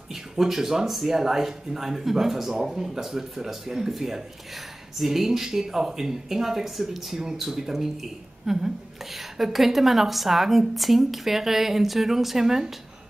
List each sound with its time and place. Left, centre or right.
0.1 s speech: centre